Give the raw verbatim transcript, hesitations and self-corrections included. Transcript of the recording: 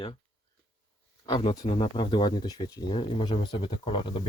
A w nocy no naprawdę ładnie to świeci, nie? I możemy sobie te kolory dobierać.